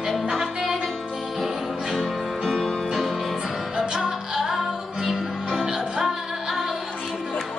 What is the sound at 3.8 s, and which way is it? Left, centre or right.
Music, right.